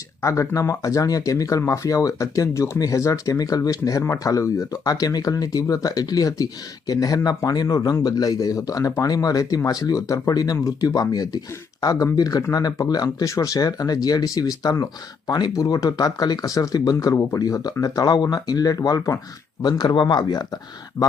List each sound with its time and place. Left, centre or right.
0.2 s speech: left
19.6 s speech: left
21.0 s speech: left